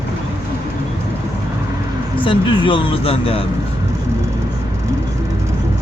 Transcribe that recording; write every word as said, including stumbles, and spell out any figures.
Sen düz yolumuzdan devam et.